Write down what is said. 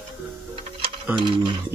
And.